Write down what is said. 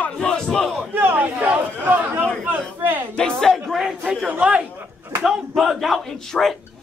Look, look. They said, Grand, take your life. Don't bug out and trip.